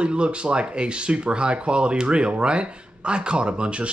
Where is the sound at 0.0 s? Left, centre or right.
Right.